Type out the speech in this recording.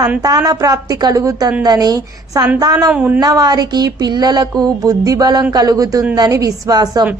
సంతాన ప్రాప్తి కలుగుతుందని, సంతానం ఉన్నవారికి పిల్లలకు బుద్ధి బలం కలుగుతుందని విశ్వాసం.